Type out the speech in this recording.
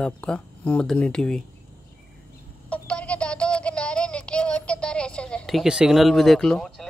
आपका मदनी टीवी। ऊपर के दांतों के किनारे निचले होंठ के तर हिस्से से। ठीक है, सिग्नल भी देख लो।